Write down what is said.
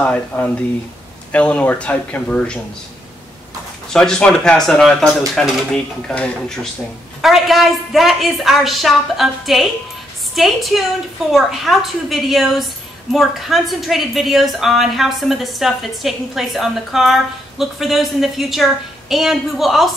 On the Eleanor type conversions. So I just wanted to pass that on. I thought that was kind of unique and kind of interesting. All right, guys, that is our shop update. Stay tuned for how-to videos, more concentrated videos on how some of the stuff that's taking place on the car. Look for those in the future. And we will also